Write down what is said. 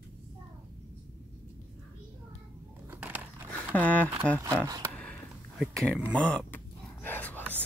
I came up. That's what's